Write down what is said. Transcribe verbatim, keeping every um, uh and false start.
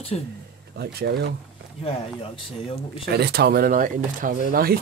Like cereal. Yeah, you like cereal. At this time of the night, in this time of the night.